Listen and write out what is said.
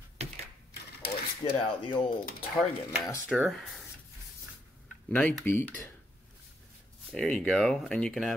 Let's get out the old Targetmaster Night Beat. There you go. And you can have